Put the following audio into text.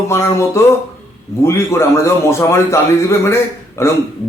মারার মতো গুলি করে, আমরা যখন মশা মারি তালিয়ে দিবে মেরে, এরকম।